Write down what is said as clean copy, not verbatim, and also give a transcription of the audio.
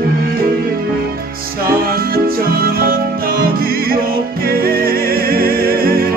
산처럼 너그럽게.